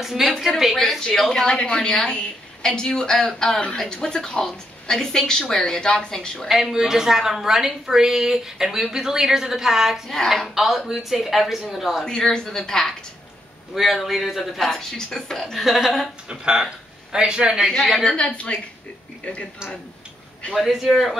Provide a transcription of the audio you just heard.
Move to Bakersfield, California, and do a what's it called? Like a sanctuary, a dog sanctuary. And we would just have them running free, and we would be the leaders of the pack. Yeah. And we would save every single dog. Leaders of the pack. We are the leaders of the pack. That's what she just said. A pack. All right, Sharon, yeah, and then that's like a good pun. What is your?